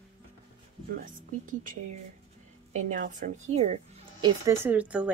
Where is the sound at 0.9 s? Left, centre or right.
Right; by 5.1 s centre.